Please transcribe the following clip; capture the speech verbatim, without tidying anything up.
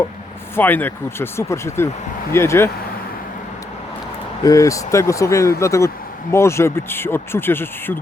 Fajne, kurczę, super się tym jedzie. Z tego co wiem, dlatego może być odczucie, że ciut.